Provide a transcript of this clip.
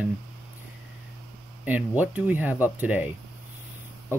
And what do we have up today?